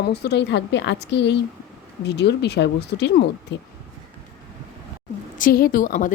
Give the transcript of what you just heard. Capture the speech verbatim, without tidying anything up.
সমস্তটাই থাকবে আজকের এই ভিডিওর বিষয়বস্তুটির মধ্যে। যেহেতু আমাদের।